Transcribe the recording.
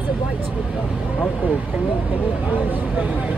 Uncle, can you please?